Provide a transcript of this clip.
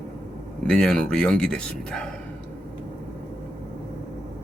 내년으로 연기됐습니다.